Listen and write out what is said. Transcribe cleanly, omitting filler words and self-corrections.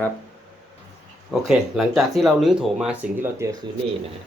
ครับ โอเค หลังจากที่เรารื้อโถมาสิ่งที่เราเจอคือนี่นะฮะ